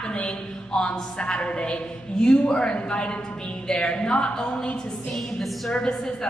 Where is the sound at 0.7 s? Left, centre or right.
Left.